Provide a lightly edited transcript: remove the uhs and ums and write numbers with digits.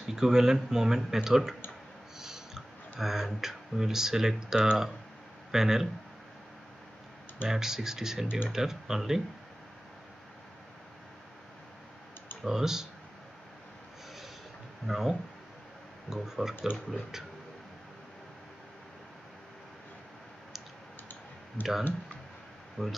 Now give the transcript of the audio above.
Equivalent moment method, and we will select the panel at 60 centimeter only. Close. Now go for calculate. Done. We will